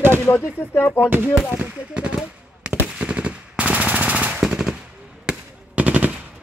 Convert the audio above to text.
That the logistics camp on the hill has been taken down.